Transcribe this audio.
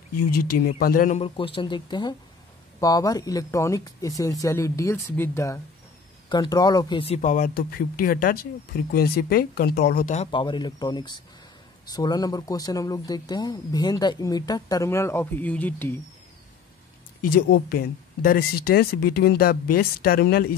UJT में। 15 number question देखते हैं, power electronics essentially deals with the control of AC power, तो 50 hertz frequency पे control होता है power electronics. 16 number question हम लोग देखते हैं, when the emitter terminal of UJT is open the resistance between the base terminal is।